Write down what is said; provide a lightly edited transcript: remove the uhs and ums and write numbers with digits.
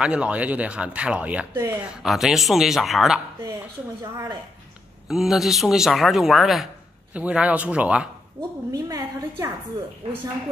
喊你姥爷就得喊太姥爷。对。啊，等于送给小孩的。对，送给小孩的。那这送给小孩就玩呗，这为啥要出手啊？我不明白它的价值，我想过。